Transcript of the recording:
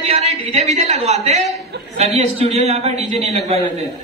यार डीजे वीजे लगवाते। सर ये स्टूडियो, यहाँ पर डीजे नहीं लगवाए जाते।